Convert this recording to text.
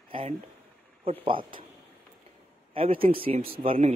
and footpath. Everything seems burning.